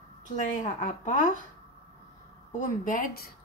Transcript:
طلعيها à part ومن بعد.